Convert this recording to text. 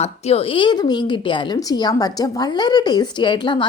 മത്തിയോ ഏത് മീൻ കിട്ടിയാലും ചെയ്യാൻ പറ്റിയ വളരെ ടേസ്റ്റി ആയിട്ടുള്ള.